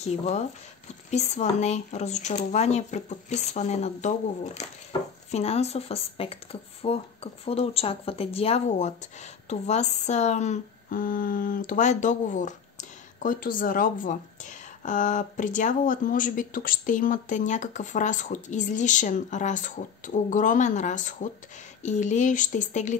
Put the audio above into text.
Такива. Подписване, разочарование при подписване на договор. Финансов аспект, какво да очаквате? Дяволът, това е договор, който заробва. При дяволът може би тук ще имате някакъв разход, излишен разход, огромен разход или ще изтеглите